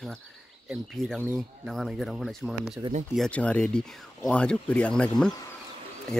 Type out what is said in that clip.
MP-rangni nanga nangjarangko na·simangna mesokatna. Ia chinga ready ong·ajok re·angna gimin.